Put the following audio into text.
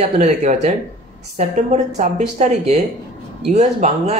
আপনারা দেখতে পাচ্ছেন সেপ্টেম্বরের 26 তারিখে ইউএস বাংলা।